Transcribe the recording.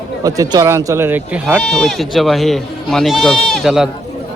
হচ্ছে চরাঞ্চলের একটি হাট, ঐতিহ্যবাহী মানিকগঞ্জ জেলার।